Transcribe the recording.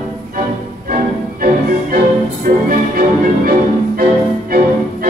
(no speech)